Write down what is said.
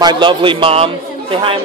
My lovely mom. Say hi.